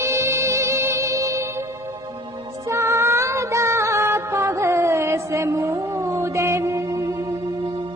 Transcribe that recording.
සාදා පවසමු දැන්.